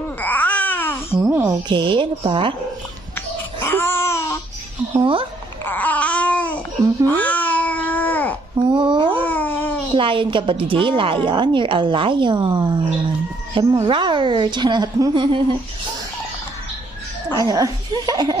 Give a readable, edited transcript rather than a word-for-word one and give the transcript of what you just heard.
Oh, okay. Ano pa? Huh? Mm-hmm. Oh. Lion ka ba today? Lion? You're a lion. Sabi mo, rawr! Charot. Ano?